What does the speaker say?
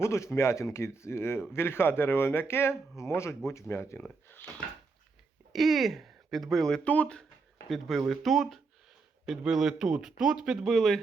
Будуть вм'ятинки. Вільха дерево м'яке, можуть бути вм'ятини. І підбили тут, підбили тут, підбили тут, тут підбили.